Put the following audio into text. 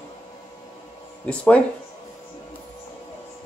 This way.